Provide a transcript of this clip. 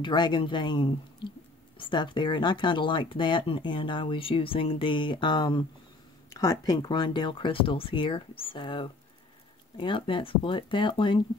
Dragon vein stuff there, and I kind of liked that, and I was using the hot pink rondelle crystals here. So, yep, that's what that one.